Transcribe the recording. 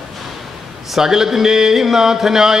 സകലത്തിന്റെയും നാഥനായ.